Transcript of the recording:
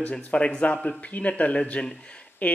For example, peanut allergen.